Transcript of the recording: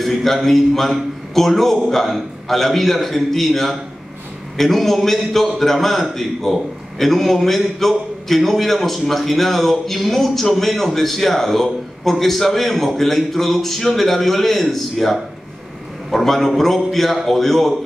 Fiscal Nisman colocan a la vida argentina en un momento dramático, en un momento que no hubiéramos imaginado y mucho menos deseado, porque sabemos que la introducción de la violencia, por mano propia o de otro,